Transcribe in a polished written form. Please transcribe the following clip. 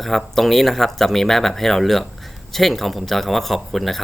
ครับ ตรงนี้นะครับจะมีแม่แบบให้เราเลือก เช่นของผมจะเอาคำว่าขอบคุณนะครับ